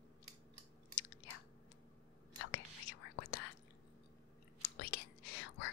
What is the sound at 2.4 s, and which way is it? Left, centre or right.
Whispering, left.